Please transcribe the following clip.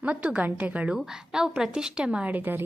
ಮತ್ತು ಗಂಟೆಗಳು ನಾವು ಪ್ರತಿಷ್ಠೆ ಮಾಡಿದ.